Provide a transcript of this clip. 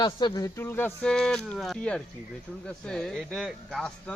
আছে ভেটুল গাছের কি আর কি, ভেটুল গাছে এটা গাছটা।